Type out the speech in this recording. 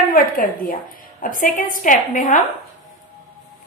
Convert कर दिया। अब सेकेंड स्टेप में हम